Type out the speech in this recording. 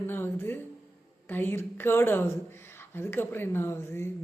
என்ன ஆகுது? தயிர் கேர்டு ஆகுது. அதுக்கப்புறம் என்ன ஆகுது?